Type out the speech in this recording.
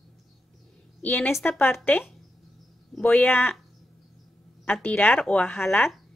Y en esta parte voy a tirar o a jalar.